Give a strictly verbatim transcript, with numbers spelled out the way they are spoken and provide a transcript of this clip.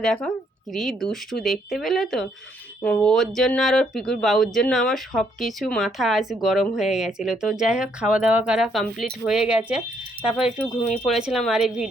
দেখো কি দুষ্টু, দেখতে পেলে তো? ওর জন্য আর ওর পিকুর বাবুর জন্য আমার সব কিছু মাথা আজ গরম হয়ে গেছিলো। তো যাই হোক, খাওয়া দাওয়া করা কমপ্লিট হয়ে গেছে। তারপর একটু ঘুমিয়ে পড়েছিলাম। আর এই।